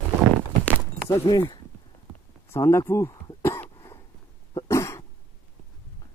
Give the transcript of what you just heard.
सच में सांदकफू।